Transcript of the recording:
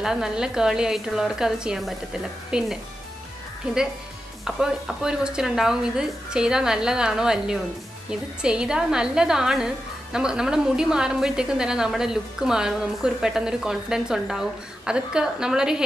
അല്ലാതെ നല്ല കേളി ആയിട്ടുള്ളവർക്ക് അത് ചെയ്യാൻ പറ്റത്തില്ല. പിന്നെ ഇത് അപ്പോൾ ഒരു ക്വസ്റ്റ്യൻ ഉണ്ടാവും, ഇത് ചെയ്താൽ നല്ലതാണോ അല്ലയോ എന്ന്. ഇത് ചെയ്താൽ നല്ലതാണ്. നമ്മുടെ മുടി മാറുമ്പോഴത്തേക്കും തന്നെ നമ്മുടെ ലുക്ക് മാറും, നമുക്കൊരു പെട്ടെന്നൊരു കോൺഫിഡൻസ് ഉണ്ടാവും. അതൊക്കെ നമ്മളൊരു